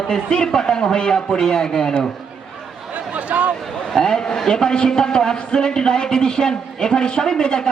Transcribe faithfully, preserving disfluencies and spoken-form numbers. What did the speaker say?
সিরপাটাং হইয়া পড়িয়া গেল। এবারে সিদ্ধান্ত, absolute right decision. এবারে সবই মেজার।